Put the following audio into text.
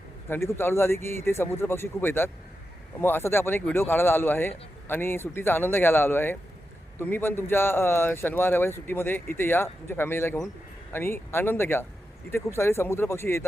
थंडी खूप चालू झाली की इथे समुद्र पक्षी खूप येतात. मग असं ते आपण एक व्हिडिओ काढायला आलो आहे आणि सुट्टीचा आनंद घ्यायला आलो आहे. तुम्ही पण तुमच्या शनिवार रविवार सुट्टीमध्ये इथे या तुमच्या फॅमिलीला घेऊन आणि आनंद घ्या. इथे खूप सारे समुद्र पक्षी येतात.